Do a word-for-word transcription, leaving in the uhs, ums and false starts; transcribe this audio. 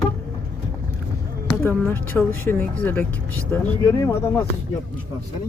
Adamlar çalışıyor, ne güzel ekmişler. Bunu göreyim, adam nasıl yapmış bak. Senin.